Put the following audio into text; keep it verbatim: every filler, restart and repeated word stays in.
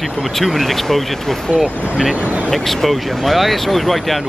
From a two minute exposure to a four minute exposure. My I S O is right down to